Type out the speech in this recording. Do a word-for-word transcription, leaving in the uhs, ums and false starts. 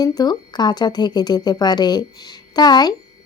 কিন্তু কাঁচা থেকে যেতে পারে। তাই।